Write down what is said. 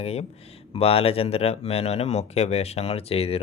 ബാലചന്ദ്ര മേനോനും മുഖ്യ വേഷങ്ങൾ ചെയ്തിരുന്നു.